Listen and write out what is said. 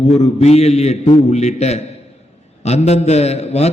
ஒவ்வொரு BLA 2 உள்ளிட்ட அந்தந்த.